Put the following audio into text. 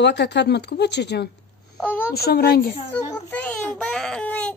Вака кадмат ку, бачаҷон? Ушам ранги.